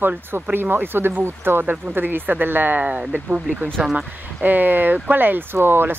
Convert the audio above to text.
Il suo debutto dal punto di vista del pubblico, insomma. Qual è la